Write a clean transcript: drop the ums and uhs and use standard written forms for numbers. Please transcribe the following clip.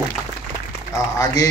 আগে।